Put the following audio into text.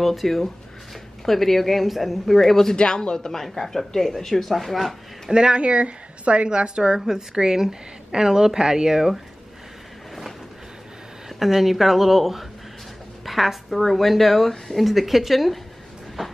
Able to play video games, and we were able to download the Minecraft update that she was talking about. And then out here, sliding glass door with a screen and a little patio. And then you've got a little pass-through window into the kitchen.